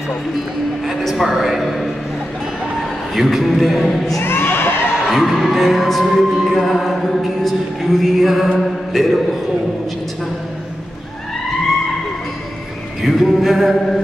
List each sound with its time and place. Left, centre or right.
0.8 s a man's voice: centre
3.2 s music: centre
4.2 s a sound: left
5.1 s music: centre
13.0 s music: centre